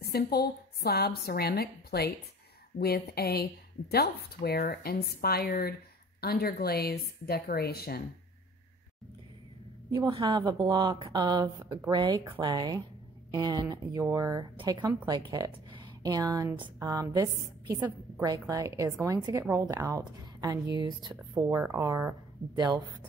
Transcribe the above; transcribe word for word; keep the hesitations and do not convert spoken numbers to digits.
Simple slab ceramic plate with a Delftware inspired underglaze decoration. You will have a block of gray clay in your take-home clay kit, and um, this piece of gray clay is going to get rolled out and used for our Delft.